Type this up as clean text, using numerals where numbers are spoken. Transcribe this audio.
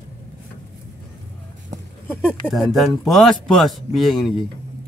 Dandan bos, bos, piye ngene iki?